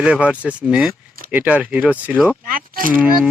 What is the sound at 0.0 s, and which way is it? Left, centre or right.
A child's voice, centre.